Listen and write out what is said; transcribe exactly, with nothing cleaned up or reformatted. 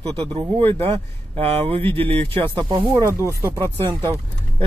Кто-то другой, да. Вы видели их часто по городу, сто процентов.